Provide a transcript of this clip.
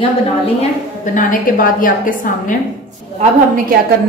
बना ली हैं, बनाने के बाद ये आपके सामने। अब हमने क्या करना।